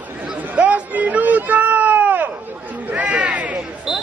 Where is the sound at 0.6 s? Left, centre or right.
Centre.